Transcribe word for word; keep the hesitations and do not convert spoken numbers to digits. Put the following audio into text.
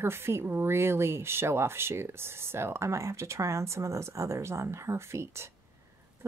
Her feet really show off shoes, so I might have to try on some of those others on her feet.